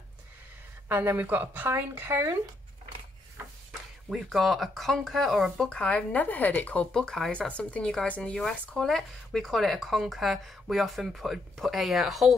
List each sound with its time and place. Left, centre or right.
0.8 s speech: right
4.1 s speech: centre
5.6 s speech: left
6.9 s speech: centre
8.2 s speech: centre